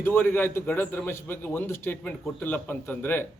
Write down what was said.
ಇದುವರೆಗಾಯ್ತು ಗಡದ್ ರಮೇಶ್ ಬಗ್ಗೆ ಒಂದು ಸ್ಟೇಟ್ಮೆಂಟ್ ಕೊಟ್ಟಿಲ್ಲಪ್ಪ ಅಂತಂದರೆ.